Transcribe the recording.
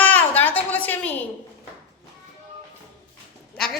দাঁড়াতে বলেছি আমি। আগে।